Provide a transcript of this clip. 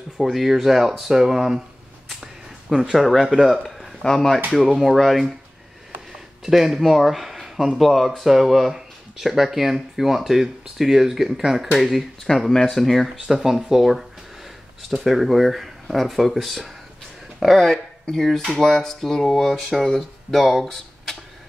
Before the year's out. So I'm going to try to wrap it up. I might do a little more writing today and tomorrow on the blog, so check back in if you want to. The studio's getting kind of crazy. It's kind of a mess in here. Stuff on the floor, stuff everywhere, out of focus. All right, here's the last little show of the dogs.